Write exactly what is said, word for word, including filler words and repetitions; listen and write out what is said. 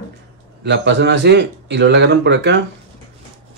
La pasan así y luego la agarran por acá.